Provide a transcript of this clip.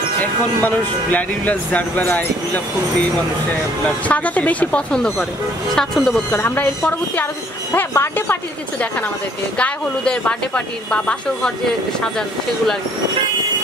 এখন মানুষ gladiolus, gerbera এগুলা ফুল দিয়ে মানুষে সাজাতে বেশি পছন্দ করে, স্বাচ্ছন্দ্য বোধ করে। আমরা এর পরবর্তী আরো ভাইয়া বার্থডে পার্টির কিছু দেখান আমাদেরকে, গায়ে হলুদের বার্থডে পার্টির বা বাসর ঘর যে সাজান সেগুলো আর কি।